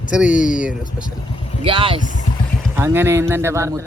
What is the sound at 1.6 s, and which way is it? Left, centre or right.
Speech, centre.